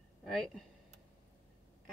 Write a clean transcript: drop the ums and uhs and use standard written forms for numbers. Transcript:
Right?